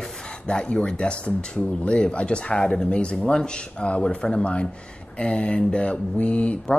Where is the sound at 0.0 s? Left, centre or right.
Centre.